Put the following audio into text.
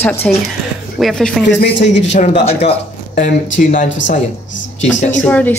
Had tea. We have fish fingers. Please may tell your channel that I got 2 9 for science. GCSE. I think you've already.